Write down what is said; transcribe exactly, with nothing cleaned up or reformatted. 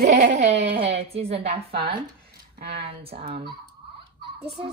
It! Isn't that fun? And um, This is.